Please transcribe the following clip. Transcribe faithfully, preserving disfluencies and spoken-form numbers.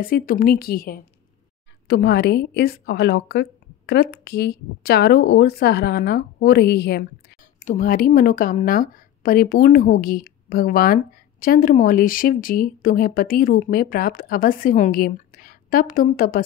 जैसी तुमने की है। तुम्हारे इस अलौकिक कृत्य की चारों ओर सराहना हो रही है। तुम्हारी मनोकामना परिपूर्ण होगी। भगवान चंद्रमौली शिव जी तुम्हें पति रूप में प्राप्त अवश्य होंगे। तब तुम तपस्या।